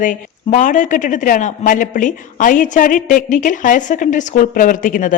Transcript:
വാടക കെട്ടിടത്തിലാണ് Mallappally IHRD technical higher secondary school പ്രവർത്തിക്കുന്നത്.